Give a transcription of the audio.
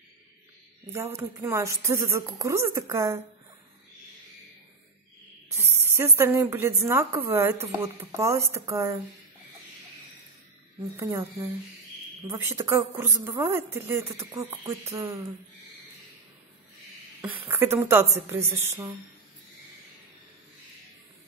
Я вот не понимаю, что это за кукуруза такая. То есть все остальные были одинаковые, а это вот попалась такая непонятная. Вообще такая кукуруза бывает или это такой какой-то... Какая-то мутация произошла?